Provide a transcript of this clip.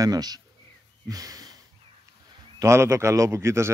Το άλλο το καλό που κοίταζε.